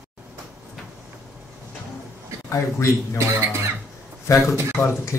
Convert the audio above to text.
I agree. Faculty qualification.